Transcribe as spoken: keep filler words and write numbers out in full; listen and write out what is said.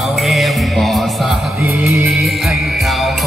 Em bỏ xa đi anh nào.